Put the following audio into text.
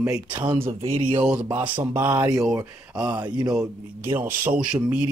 Make tons of videos about somebody or, you know, get on social media.